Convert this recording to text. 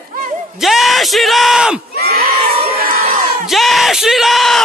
Jai Shri Ram, Jai Shri Ram.